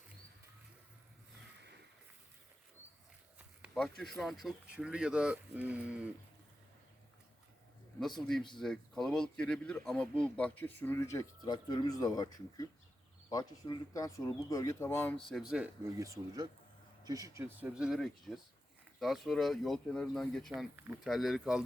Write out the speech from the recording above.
Bahçe şu an çok kirli ya da nasıl diyeyim size, kalabalık gelebilir ama bu bahçe sürülecek. Traktörümüz de var çünkü. Bahçe sürüldükten sonra bu bölge tamamen sebze bölgesi olacak. Çeşit çeşit sebzeleri ekeceğiz. Daha sonra yol kenarından geçen bu telleri kaldır.